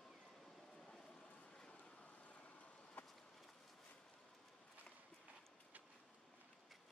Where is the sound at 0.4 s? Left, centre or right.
Centre.